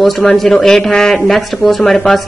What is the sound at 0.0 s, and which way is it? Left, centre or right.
A woman's voice, centre.